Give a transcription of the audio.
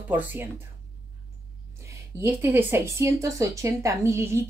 Y este es de 680 mililitros.